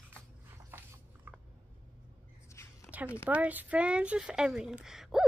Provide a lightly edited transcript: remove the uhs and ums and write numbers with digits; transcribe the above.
Capybara's friends with everyone. Ooh,